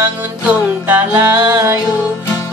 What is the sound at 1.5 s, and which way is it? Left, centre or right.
Music, right.